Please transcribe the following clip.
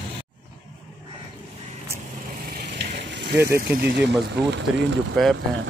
ये देखें जी, ये मजबूत तरीन जो पैप हैं।